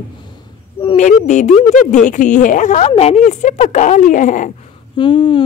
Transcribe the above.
मेरी दीदी मुझे देख रही है। हाँ, मैंने इससे पका लिया है।